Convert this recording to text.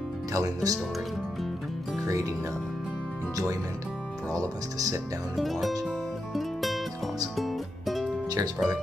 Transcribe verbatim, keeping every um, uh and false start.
Telling the story, creating uh, enjoyment for all of us to sit down and watch. It's awesome. Cheers, brother.